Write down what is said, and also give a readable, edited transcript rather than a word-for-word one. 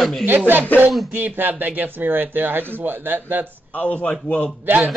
It's that golden D-pad that gets me right there. I just want that. That's. I was like, well, that.